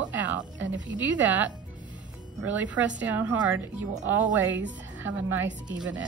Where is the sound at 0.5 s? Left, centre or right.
Right.